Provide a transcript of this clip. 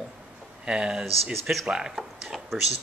is pitch black versus